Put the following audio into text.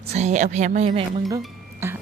ใส่เอาแผลมาให้แม่มึงดูอ่ะ